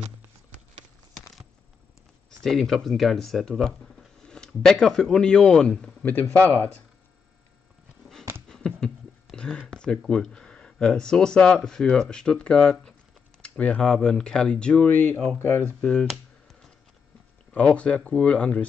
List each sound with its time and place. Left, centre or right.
2.4 s speech: centre
6.3 s speech: left
8.5 s a sound: centre
9.6 s speech: centre
15.2 s speech: left
15.8 s speech: centre
17.5 s speech: centre